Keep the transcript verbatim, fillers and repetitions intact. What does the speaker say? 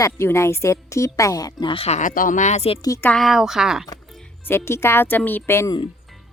จัดอยู่ในเซตที่ แปด นะคะ ต่อมาเซตที่ เก้า ค่ะ เซตที่ เก้า จะมีเป็น